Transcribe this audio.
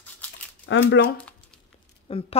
Un blanc, un